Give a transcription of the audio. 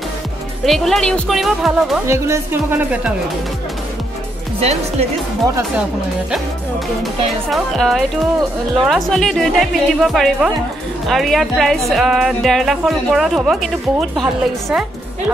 Regular use কৰিব ভাল হ'ব। ৰেগুলাৰ ইউজ কৰিবৰ কাৰণে বেটাৰ হয়। Gents, ladies both আছে আপোনাৰ ইয়াতে। দুটাই আছে। চাওক, এইটো ল'ৰা ছোৱালী দুয়োটাই পিন্ধিব পাৰিব আৰু ইয়াৰ প্ৰাইচ 1.5 লাখৰ ওপৰত হ'ব, কিন্তু বহুত ভাল লাগিছে।